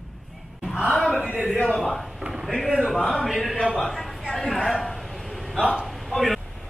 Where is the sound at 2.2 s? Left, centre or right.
Centre.